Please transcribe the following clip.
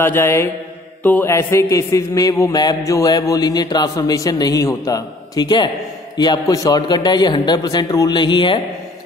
आ जाए तो ऐसे केसेस में वो मैप जो है वो लीनियर ट्रांसफॉर्मेशन नहीं होता। ठीक है, ये आपको शॉर्टकट है, ये 100% रूल नहीं है।